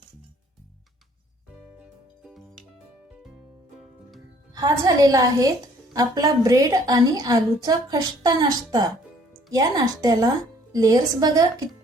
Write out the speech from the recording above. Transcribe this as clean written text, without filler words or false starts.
हा झालेला आहे आपला ब्रेड आणि आलूचा खस्ता नाश्ता. या नाश्त्याला लेयर्स बघा.